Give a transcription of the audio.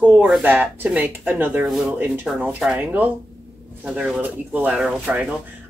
Score that to make another little internal triangle, another little equilateral triangle.